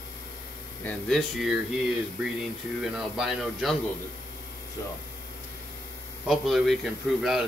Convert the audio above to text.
And this year he is breeding to an albino jungle. So hopefully we can prove out